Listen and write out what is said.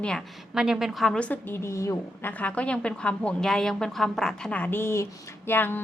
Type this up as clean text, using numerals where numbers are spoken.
เนี่ยมันยังเป็นความรู้สึกดีๆอยู่นะคะ ก็ยังเป็นความห่วงใยยังเป็นความปรารถนาดี ยัง